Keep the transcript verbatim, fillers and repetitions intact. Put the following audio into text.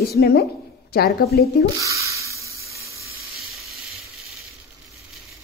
इसमें मैं चार कप लेती हूँ।